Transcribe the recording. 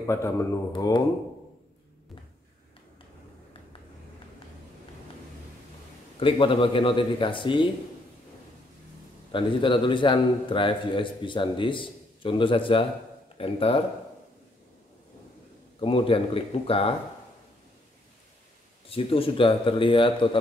Pada menu Home, klik pada bagian notifikasi, dan di situ ada tulisan Drive USB SanDisk. Contoh saja, enter. Kemudian klik buka. Di situ sudah terlihat total.